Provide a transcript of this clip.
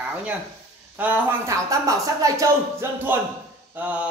Cáo nha. Hoàng Thảo Tam Bảo Sắc Lai Châu, dân thuần.